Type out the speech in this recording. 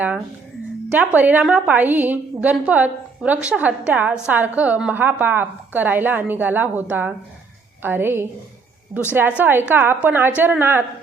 त्या परिणामापायी गणपत वृक्षहत्या सारखं महापाप करायला निघाला होता. अरे, दुसऱ्याचं ऐका पण आचरणात.